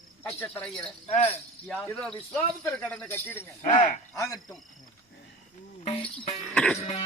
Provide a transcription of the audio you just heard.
நட்சத்திர இதோ விஸ்வாமித்திர கடனை கட்டிடுங்க. ஆகட்டும்.